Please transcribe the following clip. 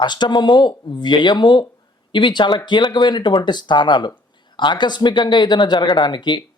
అష్టమము, వ్యయము ఇవి చాలా కీలకమైనటువంటి స్థానాలు. ఆకస్మికంగా ఏదైనా జరగడానికి,